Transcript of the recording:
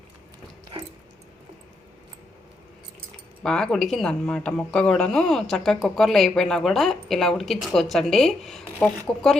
బాగా ఉడికిందనమాట ముక్క కూడాను. చక్కగా కుక్కర్లో అయిపోయినా కూడా ఇలా ఉడికించుకోవచ్చండి. కుక్కర్లో.